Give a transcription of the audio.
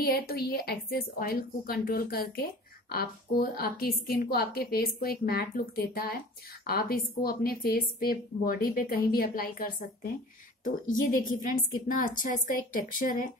है तो ये एक्सेस ऑयल को कंट्रोल करके आपको, आपकी स्किन को, आपके फेस को एक मैट लुक देता है। आप इसको अपने फेस पे, बॉडी पे कहीं भी अप्लाई कर सकते हैं। तो ये देखिए फ्रेंड्स, कितना अच्छा इसका एक टेक्सचर है।